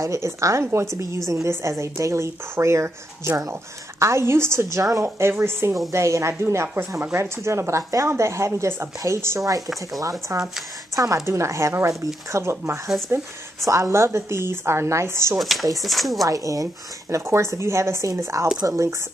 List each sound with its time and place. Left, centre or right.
0.0 s a woman's voice: right
5.0 s speech: right
5.9 s speech: right
10.3 s speech: right
11.2 s a woman's voice: right
15.3 s speech: centre
16.3 s speech: right
17.1 s a woman's voice: right